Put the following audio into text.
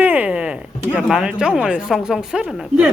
네, 이제 마늘종을 송송 썰어 넣고.